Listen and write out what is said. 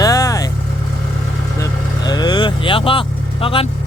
เดี๋ยวพอ พอก่อน